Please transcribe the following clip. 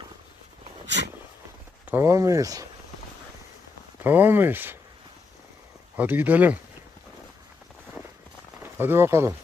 Tamam mıyız? Tamam mıyız? Hadi gidelim. Hadi bakalım.